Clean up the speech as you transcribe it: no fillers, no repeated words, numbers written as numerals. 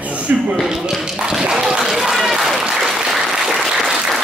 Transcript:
Super.